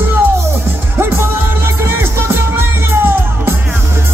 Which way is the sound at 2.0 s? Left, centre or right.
Right.